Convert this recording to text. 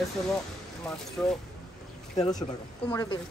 হলো মাত্র 1300 টাকা। কোমরে বেল্ট।